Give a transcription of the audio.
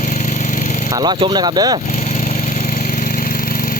ขารอชมนะครับเด้อ